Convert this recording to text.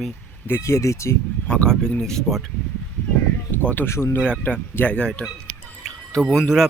দেখিয়ে দিচ্ছি ফাঁকা পিকনিক স্পট, কত সুন্দর একটা জায়গা এটা। তো বন্ধুরা।